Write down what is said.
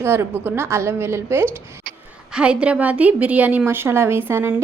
రుబ్బుకున్న అల్లం వెల్లుల్లి పేస్ట్, హైదరాబాదీ బిర్యానీ మసాలా వేసానండి.